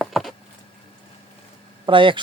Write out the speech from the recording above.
প্রায় 100।